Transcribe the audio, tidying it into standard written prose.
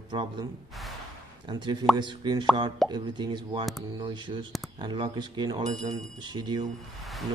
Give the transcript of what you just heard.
Problem. And three finger screenshot, everything is working, no issues. And lock screen always on schedule, no.